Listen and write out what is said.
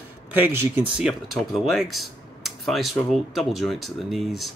Pegs you can see up at the top of the legs, thigh swivel, double joints at the knees.